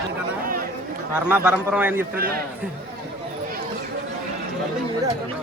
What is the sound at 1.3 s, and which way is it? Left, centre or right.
Speech, centre.